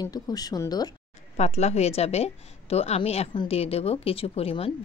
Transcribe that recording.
কিন্তু খুব সুন্দর পাতলা হয়ে যাবে। তো আমি এখন দিয়ে দেব কিছু পরিমাণ।